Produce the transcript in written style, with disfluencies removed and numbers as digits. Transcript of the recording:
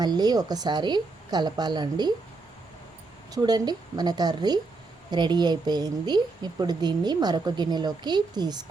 మళ్ళీ ఒకసారి కలపాలండి. చూడండి, మన కర్రీ రెడీ అయిపోయింది. ఇప్పుడు దీన్ని మరొక గిన్నెలోకి తీసుకు.